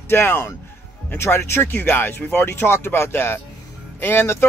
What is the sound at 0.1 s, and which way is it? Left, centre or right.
Speech, left.